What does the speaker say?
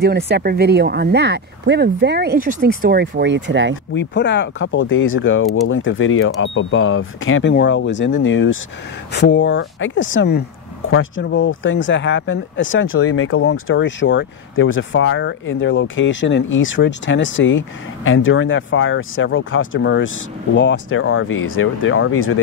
Doing a separate video on that. We have a very interesting story for you today. We put out a couple of days ago, we'll link the video up above. Camping World was in the news for, I guess, some questionable things that happened. Essentially, make a long story short, there was a fire in their location in East Ridge, Tennessee, and during that fire, several customers lost their RVs. The RVs were